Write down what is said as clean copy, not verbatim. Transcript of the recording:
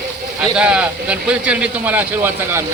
आता गणपती चरणी तुम्हाला आशीर्वाद सगळ्यांना.